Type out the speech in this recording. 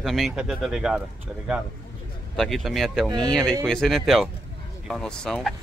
Também, cadê a delegada? Delegada? Tá aqui também a Thelminha, veio conhecer, né, Tel? Uma noção.